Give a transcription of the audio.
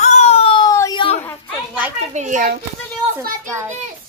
Oh, y'all have to like the video, subscribe.